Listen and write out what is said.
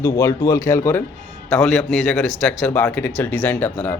Wall to all খেয়াল করেন, তাহলে আপনি এই জায়গার স্ট্রাকচার বা আর্কিটেকচার ডিজাইনটা আপনারা।